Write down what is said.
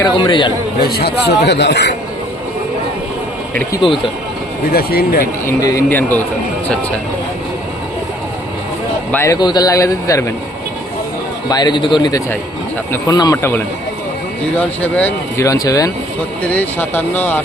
এরকম রেজাল্ট? 700 টাকা দাম। এটা কি কবুতর? বিদেশি, ইন্ডিয়ান। ইন্ডিয়ান কবুতর। আচ্ছা আচ্ছা, বাইরে কবুতর লাগলে দিতে পারবেন? বাইরে যদি কেউ নিতে চাই। আচ্ছা, আপনার ফোন নাম্বারটা বলেন। 017 017 36 57।